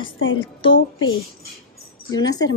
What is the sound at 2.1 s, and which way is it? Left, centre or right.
Speech, centre.